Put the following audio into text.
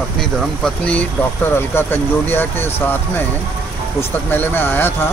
अपनी धर्मपत्नी डॉक्टर अलका कंजोलिया के साथ में पुस्तक मेले में आया था।